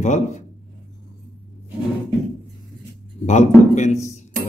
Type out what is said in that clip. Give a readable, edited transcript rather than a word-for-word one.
Valve opens.